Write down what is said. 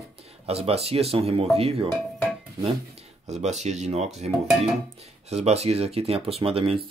As bacias são removíveis, né? As bacias de inox removíveis. Essas bacias aqui têm aproximadamente